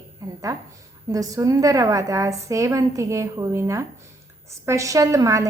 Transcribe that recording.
ಅಂತ ಒಂದು ಸುಂದರವಾದ ಸೇವಂತಿಗೆ ಹೂವಿನ ಸ್ಪೆಷಲ್ ಮಾಲೆ.